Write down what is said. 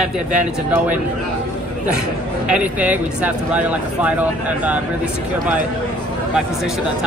Have the advantage of knowing anything. We just have to ride it like a final and really secure my position on top.